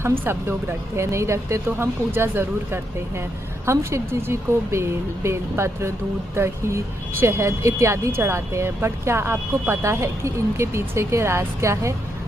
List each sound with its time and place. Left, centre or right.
0.2 s speech: right